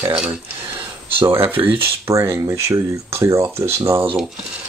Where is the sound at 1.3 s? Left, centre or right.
Right.